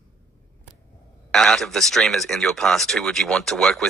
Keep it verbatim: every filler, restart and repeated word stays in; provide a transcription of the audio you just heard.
Out of the streamers in your past, who would you want to work with?